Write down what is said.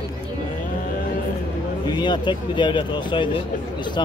Dünya tek bir devlet olsaydı İstanbul.